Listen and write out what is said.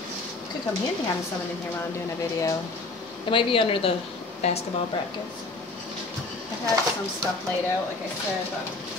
Could come handy having someone in here while I'm doing a video. It might be under the basketball brackets. I had some stuff laid out, like I said, but.